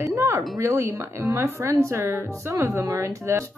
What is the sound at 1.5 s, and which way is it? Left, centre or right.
Speech, right.